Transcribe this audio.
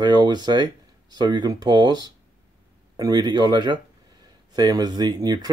I always say, so you can pause and read at your leisure. Same as the